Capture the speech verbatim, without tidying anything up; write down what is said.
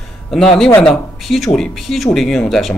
那另外呢，批处理，批处理运用在什么？